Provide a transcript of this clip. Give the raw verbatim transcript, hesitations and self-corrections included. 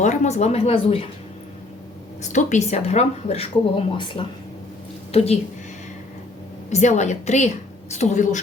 Варимо з вами глазурь. сто п'ятдесят грам вершкового масла. Тоді взяла я три столові ложки.